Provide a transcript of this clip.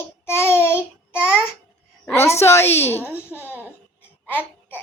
এটা। রসই। একটা।